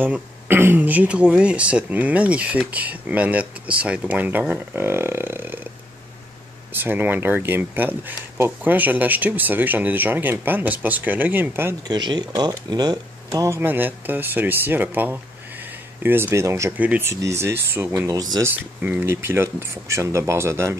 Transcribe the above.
J'ai trouvé cette magnifique manette Sidewinder, Sidewinder Gamepad. Pourquoi je l'ai acheté? Vous savez que j'en ai déjà un gamepad, mais c'est parce que le gamepad que j'ai a le port manette. Celui-ci a le port USB, donc je peux l'utiliser sur Windows 10. Les pilotes fonctionnent de base dedans.